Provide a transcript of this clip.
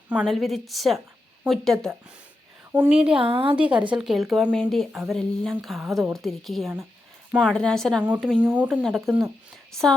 മണൽ വിരിച്ച മുറ്റത്ത്. ഉണ്ണിയുടെ ആദ്യ കരച്ചിൽ കേൾക്കുവാൻ വേണ്ടി അവരെല്ലാം കാതോർത്തിരിക്കുകയാണ്. മാടനാശാൻ അങ്ങോട്ടും ഇങ്ങോട്ടും നടക്കുന്നു.